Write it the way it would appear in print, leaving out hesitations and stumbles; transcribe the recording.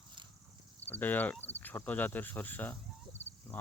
এটা ছোট জাতের সরষা।